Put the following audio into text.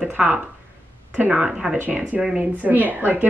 The top to not have a chance, you know what I mean? So like